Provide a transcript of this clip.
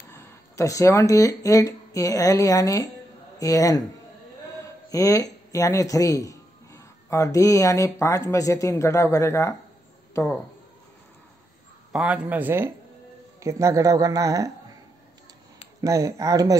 तो 78 ये एल यानी AN, ए यानी 3 और डी यानी 5 में से 3 घटाव करेगा, तो 5 में से कितना घटाव करना है, नहीं 8 में।